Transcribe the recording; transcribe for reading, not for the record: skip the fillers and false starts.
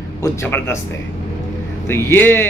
वो ज़बरदस्त है। तो ये।